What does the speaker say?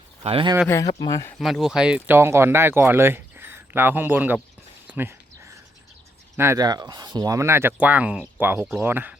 ขายไม่ให้ไม่แพงครับมาดูใครจองก่อนได้ก่อนเลย ราวข้างบนกับ นี่ น่าจะหัวมันน่าจะกว้างกว่า6 ล้อนะ